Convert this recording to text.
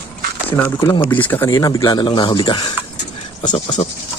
Sinabi ko lang mabilis ka kanina, bigla na lang nahuli ka. Pasok, pasok.